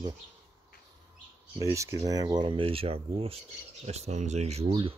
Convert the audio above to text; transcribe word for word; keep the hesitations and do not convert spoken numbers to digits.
Mês que vem agora, mês de agosto, nós estamos em julho.